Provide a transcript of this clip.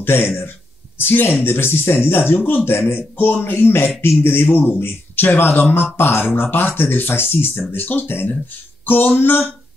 Container. Si rende persistenti i dati di un container con il mapping dei volumi, cioè vado a mappare una parte del file system del container con